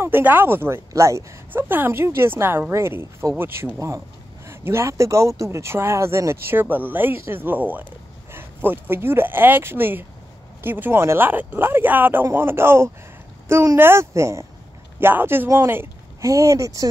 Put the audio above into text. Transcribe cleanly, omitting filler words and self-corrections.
Don't think I was ready. Like, sometimes you just not ready for what you want. You have to go through the trials and the tribulations, Lord, for you to actually get what you want. A lot of y'all don't want to go through nothing. Y'all just want it handed to.